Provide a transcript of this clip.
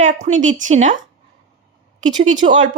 এখনই দিচ্ছি না, কিছু কিছু অল্প।